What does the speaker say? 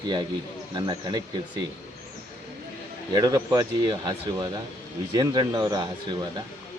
ರೀತಿಯಾಗಿ ನನ್ನ ಕಣಕ್ಕಿಳಿಸಿ ಯಡಿಯೂರಪ್ಪಾಜಿಯ ಆಶೀರ್ವಾದ, ವಿಜೇಂದ್ರಣ್ಣವರ ಆಶೀರ್ವಾದ.